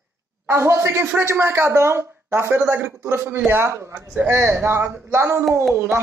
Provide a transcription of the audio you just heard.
A rua fica em frente ao Mercadão, da Feira da Agricultura Familiar. Lá na